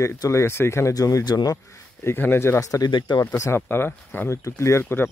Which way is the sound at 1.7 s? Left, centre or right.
Left.